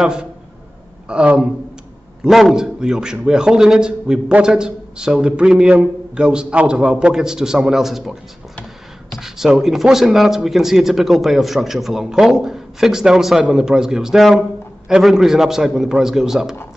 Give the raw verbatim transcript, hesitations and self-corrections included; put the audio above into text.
Have um, longed the option. We are holding it, we bought it, so the premium goes out of our pockets to someone else's pockets. So enforcing that, we can see a typical payoff structure for long call: fixed downside when the price goes down, ever-increasing upside when the price goes up.